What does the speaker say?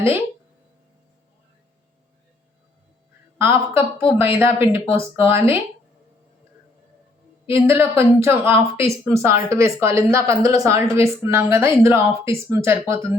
Half cup మైదా పిండి పోసుకోవాలి. ఇందులో కొంచెం half tea spoon salt వేసుకోవాలి. ఇందాక అందులో సాల్ట్ వేసుకున్నాం కదా, ఇందులో half tea spoon సరిపోతుంది.